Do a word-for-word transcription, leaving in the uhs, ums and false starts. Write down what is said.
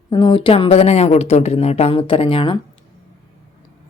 നൂറ്റമ്പതിനാണ് ഞാൻ കൊടുത്തോണ്ടിരുന്നത് കേട്ടോ മുത്തരഞ്ഞാണം.